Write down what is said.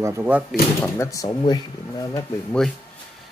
Hợp cho các bác đi được khoảng 1m60 đến 1m70.